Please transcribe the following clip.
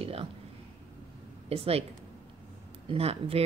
Though. It's like not very.